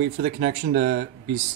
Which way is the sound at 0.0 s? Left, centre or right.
Right.